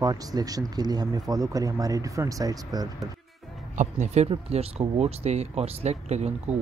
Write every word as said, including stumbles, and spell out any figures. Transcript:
Squad selection के लिए हमें फॉलो करें हमारे डिफरेंट साइट्स पर। अपने फेवरेट प्लेयर्स को वोट्स दें और सिलेक्ट करें उनको।